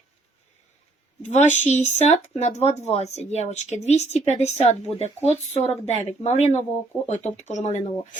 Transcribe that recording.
2,60 на 2,20, дівчатки. 250 буде, код 49. Малинового, ой, тобто кажу малинового.